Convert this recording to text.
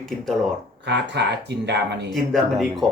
กินตลอด คาถาจินดามณี จินดามณีของ